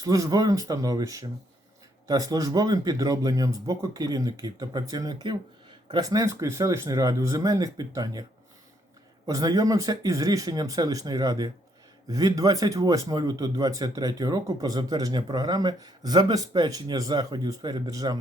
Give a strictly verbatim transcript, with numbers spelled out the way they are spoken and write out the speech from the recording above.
Службовим становищем та службовим підробленням з боку керівників та працівників Красненської селищної ради у земельних питаннях ознайомився із рішенням селищної ради від двадцять восьмого лютого двадцять третього року про затвердження програми забезпечення заходів у сфері державної.